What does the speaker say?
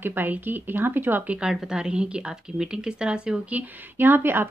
के पाइल की। यहाँ पे जो आपके कार्ड बता रहे हैं कि आपकी मीटिंग किस तरह से होगी। यहाँ पे आप।